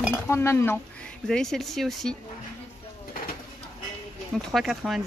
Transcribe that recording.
Vous y prendre maintenant. Vous avez celle-ci aussi. Donc 3,99.